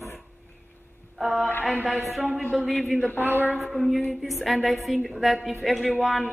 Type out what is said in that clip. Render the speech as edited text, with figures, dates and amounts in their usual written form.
And I strongly believe in the power of communities, and I think that if everyone